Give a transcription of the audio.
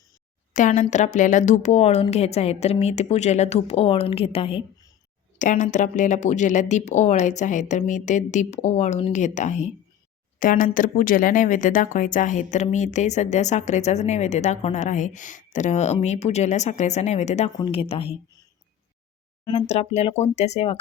त्यानंतर आपल्याला धूप ओवाळून घ्यायचं आहे, तर मी ते पूजेला धूप ओवाळून घेत आहे. त्यानंतर आपल्याला पूजेला दीप ओवाळायचा आहे, तर मी ते दीप ओवाळून घेत आहे. त्यानंतर पूजेला नैवेद्य दाखवायचा आहे, तर मी ते सध्या साखरेचाच नैवेद्य दाखवणार आहे. तर मी पूजेला साखरेचा नैवेद्य दाखवून घेत आहे. त्यानंतर आपल्याला कोणत्या सेवा